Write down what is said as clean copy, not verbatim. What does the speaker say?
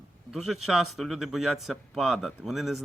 Дуже часто люди бояться падати. Вони не